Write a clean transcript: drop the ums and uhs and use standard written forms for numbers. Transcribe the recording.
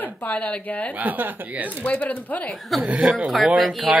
I would buy that again. Wow, you guys This is way better than pudding. Warm carpet eater.